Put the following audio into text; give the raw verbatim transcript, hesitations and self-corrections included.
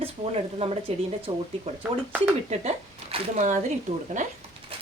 Spoon എടുത്ത് നമ്മുടെ ചെടീന്റെ ചോട്ടി കൂടെ ചോടിച്ചിരി വിട്ടിട്ട് ഇതുമാതിരി ഇട്ട് കൊടുക്കണേ.